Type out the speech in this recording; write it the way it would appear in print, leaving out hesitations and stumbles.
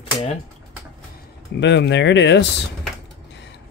Pin. Boom, there it is.